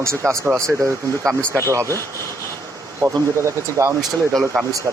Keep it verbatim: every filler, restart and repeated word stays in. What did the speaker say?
অংশে কাজ করা আছে, এটা কিন্তু কামিজ কাটের হবে। প্রথম যেটা দেখাচ্ছি গাউন স্টাইল, এটা হলো কামিজ কাট।